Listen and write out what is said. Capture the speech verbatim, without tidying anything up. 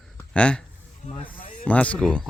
হ্যাঁ, মাছ কো?